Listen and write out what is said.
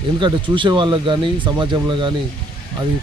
ఎందుకంటే చూసే వాళ్ళకి కానీ సమాజంలో కానీ అది.